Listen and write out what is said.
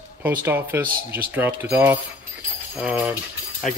Post office, just dropped it off. I